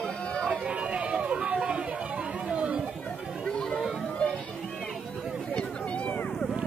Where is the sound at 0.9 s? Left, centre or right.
Right.